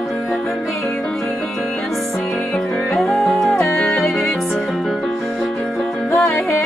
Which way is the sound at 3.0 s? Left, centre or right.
Centre.